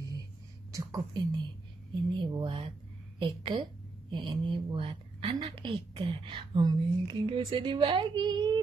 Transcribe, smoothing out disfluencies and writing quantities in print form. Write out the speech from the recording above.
Cukup ini. Ini buat Eke, yang ini buat anak Eke. Om Mingki gak usah dibagi.